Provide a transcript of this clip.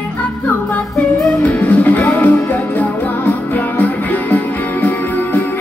Aku mati. Lalu gak jawab lagi.